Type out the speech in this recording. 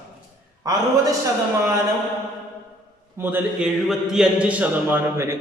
60% മുതൽ 75% വരെ.